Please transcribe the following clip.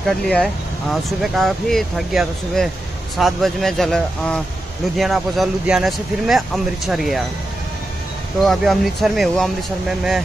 कर लिया है। सुबह काफ़ी थक गया था, सुबह 7 बजे मैं लुधियाना पहुँचा, लुधियाना से फिर मैं अमृतसर गया। तो अभी अमृतसर में हुआ, अमृतसर में मैं।